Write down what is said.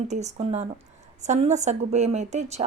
తీసుకున్నాను. సన్న సగ్గుబియ్యం అయితే.